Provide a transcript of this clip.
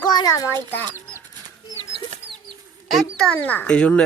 গরম হইতে এত না। এই জন্য।